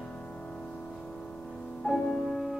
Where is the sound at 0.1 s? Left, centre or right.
Left.